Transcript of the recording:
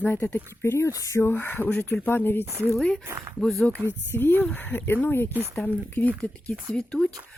Знаєте, такий період, що вже тюльпани відцвіли, бузок відцвів, ну, якісь там квіти такі цвітуть.